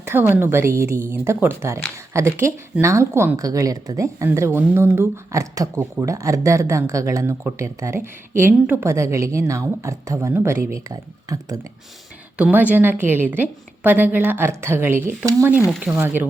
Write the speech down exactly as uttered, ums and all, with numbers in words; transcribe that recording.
ಅರ್ಥವನ್ನು ಬರೆಯಿರಿ ಅಂತ ಕೊಡ್ತಾರೆ. ಅದಕ್ಕೆ ನಾಲ್ಕು ಅಂಕಗಳಿರ್ತದೆ. ಅಂದರೆ ಒಂದೊಂದು ಅರ್ಥಕ್ಕೂ ಕೂಡ ಅರ್ಧ ಅರ್ಧ ಅಂಕಗಳನ್ನು ಕೊಟ್ಟಿರ್ತಾರೆ. ಎಂಟು ಪದಗಳಿಗೆ ನಾವು ಅರ್ಥವನ್ನು ಬರೀಬೇಕಾಗ್ತದೆ. ತುಂಬ ಜನ ಕೇಳಿದರೆ ಪದಗಳ ಅರ್ಥಗಳಿಗೆ ತುಂಬಾ ಮುಖ್ಯವಾಗಿರುವ.